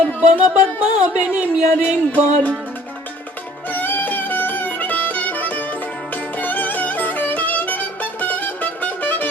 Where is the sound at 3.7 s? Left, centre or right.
Left.